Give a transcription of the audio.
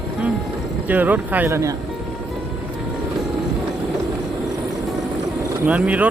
เจอรถใครแล้วเนี่ย เหมือนมีรถ